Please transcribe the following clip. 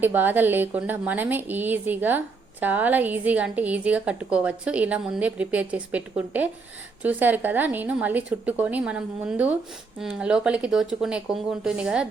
బాధలు లేకుండా మనమే ఈజీగా, చాలా ఈజీగా అంటే ఈజీగా కట్టుకోవచ్చు. ఇలా ముందే ప్రిపేర్ చేసి పెట్టుకుంటే. చూశారు కదా, నేను మళ్ళీ చుట్టుకొని మనం ముందు లోపలికి దోచుకునే కొంగు ఉంటుంది కదా,